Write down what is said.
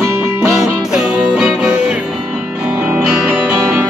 I'm gone away.